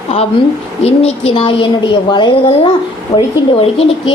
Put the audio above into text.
இன்னைக்கு நான் என்னுடைய வளையல்கள்லாம் வழுக்கிண்டு வழுக்கிண்டு.